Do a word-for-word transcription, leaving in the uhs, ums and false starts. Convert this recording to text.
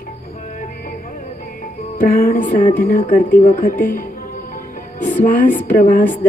પ્રાણ સાધના કરતી વખતે શ્વાસ પ્રવાસ.